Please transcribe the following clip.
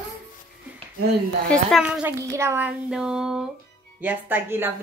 Hola. Estamos aquí grabando. Ya está aquí la.